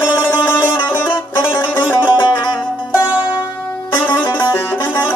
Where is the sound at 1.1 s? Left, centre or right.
Left.